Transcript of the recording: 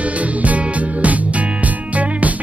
(no speech)